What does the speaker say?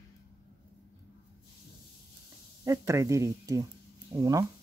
E 3 diritti. 1,